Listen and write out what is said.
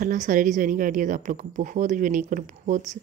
सारे designing ideas आप लोग को बहुत यूनिक और बहुत।